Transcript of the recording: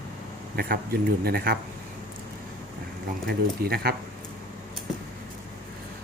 นะครับหยุ่นๆเลยนะครับ ลองให้ดูอีกทีนะครับ